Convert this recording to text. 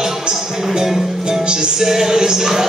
Je sais.